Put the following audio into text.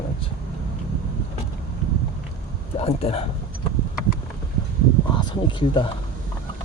그렇죠. 안 떼나. 아, 손이 길다.